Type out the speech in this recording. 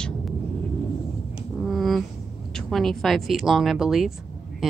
25 feet long, I believe.